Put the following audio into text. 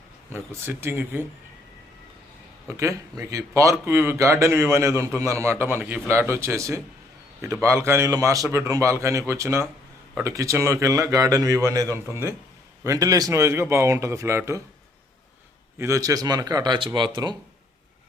మీకు సిట్టింగ్కి. ఓకే, మీకు ఈ park view, garden view అనేది ఉంటుందన్నమాట. మనకి ఈ ఫ్లాట్ వచ్చేసి ఇటు బాల్కనీలో, మాస్టర్ బెడ్రూమ్ బాల్కనీకి వచ్చిన, అటు కిచెన్లోకి వెళ్ళినా గార్డెన్ వ్యూ అనేది ఉంటుంది. వెంటిలేషన్ వైజ్గా బాగుంటుంది ఫ్లాట్. ఇది వచ్చేసి మనకి అటాచ్ బాత్రూమ్.